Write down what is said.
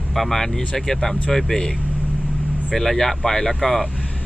ประมาณนี้ใช้เกียร์ต่ำช่วยเบรก เป็นระยะไปแล้วก็